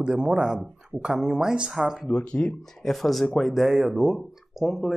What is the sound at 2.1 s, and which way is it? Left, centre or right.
Speech, centre.